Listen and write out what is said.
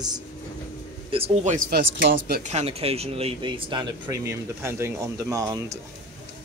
It's always first class, but can occasionally be standard premium depending on demand.